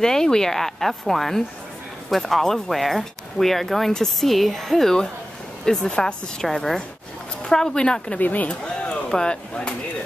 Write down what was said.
Today we are at F1 with Olive Ware. We are going to see who is the fastest driver. It's probably not going to be me, but.